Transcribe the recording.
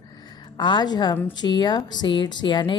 आज हम chia seeds यानी